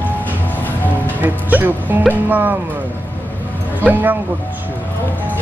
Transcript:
배추, 콩나물, 청양고추.